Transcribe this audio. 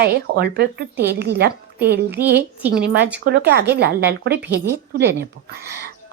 অল্প একটু তেল দিলাম। তেল দিয়ে চিংড়ি মাছগুলোকে আগে লাল লাল করে ভেজে তুলে নেব।